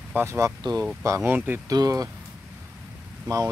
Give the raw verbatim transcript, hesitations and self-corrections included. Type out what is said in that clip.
Pas waktu bangun tidur mau.